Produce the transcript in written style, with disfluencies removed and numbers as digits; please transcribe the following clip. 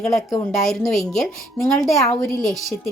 കളൊക്കെ ഉണ്ടായിരുന്നുവെങ്കിൽ നിങ്ങളുടെ ആ ഒരു ലക്ഷ്യത്തിൽ.